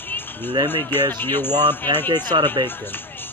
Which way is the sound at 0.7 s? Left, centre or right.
Left.